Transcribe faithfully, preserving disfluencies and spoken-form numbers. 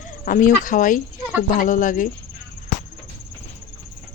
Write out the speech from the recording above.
আমিও খাওয়াই, খুব ভালো লাগে।